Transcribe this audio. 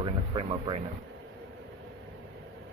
We're gonna frame up right now.